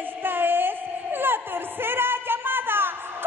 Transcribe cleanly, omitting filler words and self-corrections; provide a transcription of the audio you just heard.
Esta es la tercera llamada.